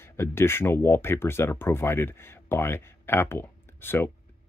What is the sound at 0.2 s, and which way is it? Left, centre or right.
Speech, left.